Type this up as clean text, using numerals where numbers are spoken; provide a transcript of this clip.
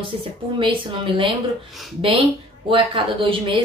Não sei se é por mês, se eu não me lembro bem, ou é a cada 2 meses.